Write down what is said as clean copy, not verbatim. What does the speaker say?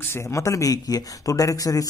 है, मतलब एक ही है। तो डायरेक्ट सर।